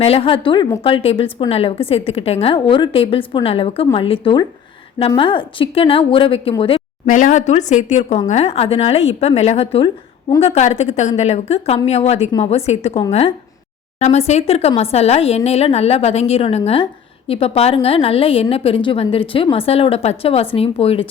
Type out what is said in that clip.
மிளகாத்தூள் 3/4 table spoon அளவுக்கு சேர்த்துக்கிட்டேங்க. 1 table spoon அளவுக்கு மல்லித்தூள். நம்ம சிக்கனை ஊற வைக்கும் போதே மிளகாத்தூள் சேர்த்திருக்கோங்க. அதனால் இப்போ மிளகாத்தூள் உங்கள் காரத்துக்கு தகுந்த அளவுக்கு கம்மியாகவோ அதிகமாகவோ சேர்த்துக்கோங்க. நம்ம சேர்த்துருக்க மசாலா எண்ணெயில் நல்லா வதங்கிடணுங்க. இப்போ பாருங்கள், நல்லா எண்ணெய் பிரிஞ்சு வந்துருச்சு. மசாலாவோட பச்சை வாசனையும் போயிடுச்சு.